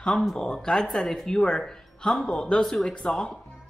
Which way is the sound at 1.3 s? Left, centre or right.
Centre.